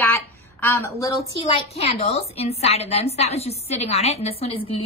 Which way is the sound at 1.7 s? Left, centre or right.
Left.